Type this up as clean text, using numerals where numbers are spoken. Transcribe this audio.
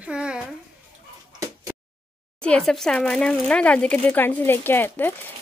हाँ, ये सब सामान हम ना दादू की दुकान से लेके आए थे।